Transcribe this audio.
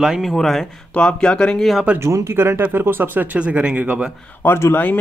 में हो रहा है, तो आप क्या करेंगे यहाँ पर जून की करंट अफेयर को सबसे अच्छे से करेंगे कवर, और जुलाई में।